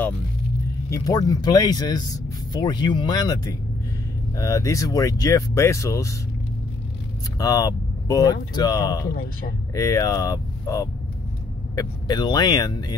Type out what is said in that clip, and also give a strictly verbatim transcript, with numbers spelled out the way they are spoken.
Um, important places for humanity. Uh, this is where Jeff Bezos uh, bought uh, a, uh, a, a land in.